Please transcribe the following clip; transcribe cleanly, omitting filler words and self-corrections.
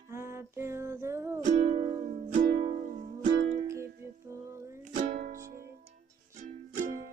I build a wall, keep you pulling the chain.